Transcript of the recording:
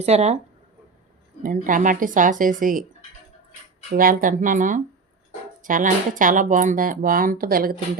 చూసారా, నేను టమాటీ సాస్ వేసి ఇవాళ తింటున్నాను. చాలా అంటే చాలా బాగుంటుంది ఇలాగ తింటే.